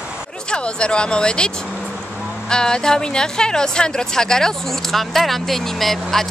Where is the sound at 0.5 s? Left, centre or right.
Centre.